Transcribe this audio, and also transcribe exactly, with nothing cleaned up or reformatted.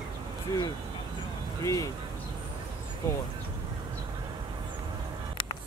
Two, three, four.